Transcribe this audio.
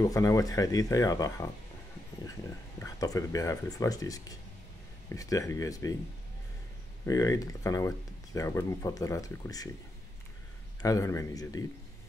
قنوات حديثة يضعها، يحتفظ بها في ال flash disk، مفتاح ال USB، ويعيد القنوات تاعو بالمفضلات بكل شيء. هذا هو المنيو الجديد.